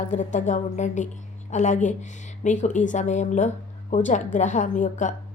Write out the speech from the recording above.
జాగ్రత్తగా ఉండండి. అలాగే మీకు ఈ సమయంలో కుజ గ్రహం యొక్క